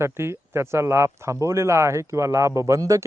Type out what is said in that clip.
साठी त्याचा लाभ थांबवलेला आहे किंवा लाभ बंद.